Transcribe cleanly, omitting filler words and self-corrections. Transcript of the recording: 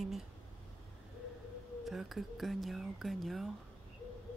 Так их гонял, гонял.